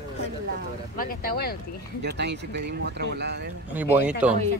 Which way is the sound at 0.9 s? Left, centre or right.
Left.